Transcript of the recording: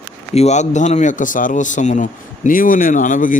ఈ వాగ్దానం యొక్క సర్వస్వమును నీవు నేను.